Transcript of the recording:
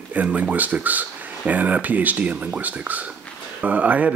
in linguistics and a PhD in linguistics. I had